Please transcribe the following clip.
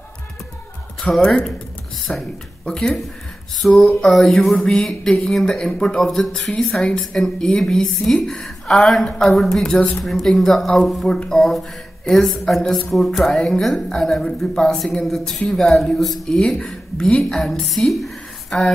third side. Okay, so you would be taking in the input of the three sides in A, B, C, and I would be just printing the output of is underscore triangle, and I would be passing in the three values A, B and C. And